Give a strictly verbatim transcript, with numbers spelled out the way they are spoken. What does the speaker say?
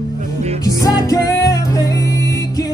'Cause I can't make it.